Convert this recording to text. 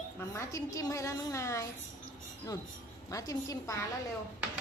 มาม่าจิ้มจิ้มให้แล้วน้องนาย นู่นมาจิ้มจิ้มปลาแล้วเร็ว